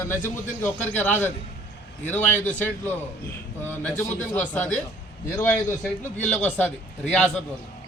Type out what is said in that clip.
నజీముద్దీన్కి ఒక్కరికే రాదు అది. 25 సెంట్లు నజీముద్దీన్కి వస్తుంది, 25 సెంట్లు వీళ్ళకి వస్తుంది రియాసత్ వల్ల.